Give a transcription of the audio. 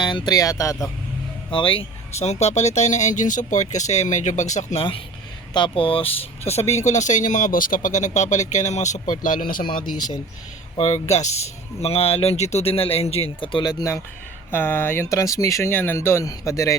3 yata to. Okay? So magpapalit tayo ng engine support kasi medyo bagsak na. Tapos, sasabihin ko lang sa inyo mga boss, kapag nagpapalit kayo ng mga support, lalo na sa mga diesel or gas, mga longitudinal engine, katulad ng yung transmission niya nandun, padiretso.